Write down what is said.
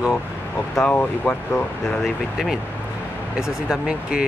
Octavo y cuarto de la Ley 20.000. Es así también que